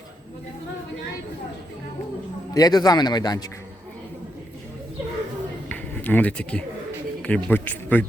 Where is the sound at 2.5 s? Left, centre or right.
Centre.